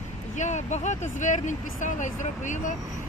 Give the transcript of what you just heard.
Я багато звернень писала і зробила.